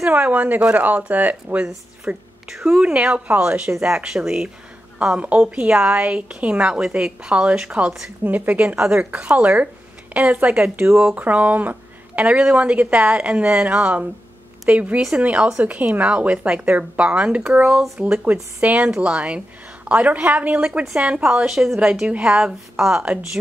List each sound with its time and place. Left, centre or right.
0.0 s speech: right
2.5 s a woman's voice: centre
8.2 s a woman's voice: right
21.0 s a woman's voice: centre
22.0 s a woman's voice: right